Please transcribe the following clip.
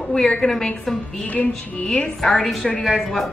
We are gonna make some vegan cheese. I already showed you guys what